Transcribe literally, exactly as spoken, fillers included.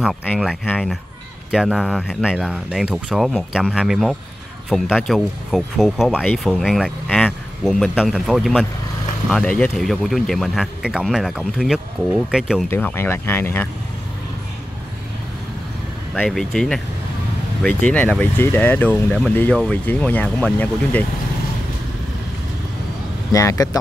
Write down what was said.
Học An Lạc hai nè. Trên hẻm này là đang thuộc số một trăm hai mươi mốt Phùng Tá Chu, thuộc khu phố bảy, phường An Lạc A, quận Bình Tân, thành phố Hồ Chí Minh. À, để giới thiệu cho cô chú anh chị mình ha. Cái cổng này là cổng thứ nhất của cái trường tiểu học An Lạc hai này ha. Đây vị trí nè. Vị trí này là vị trí để đường để mình đi vô vị trí ngôi nhà của mình nha cô chú anh chị. Nhà kết cấu.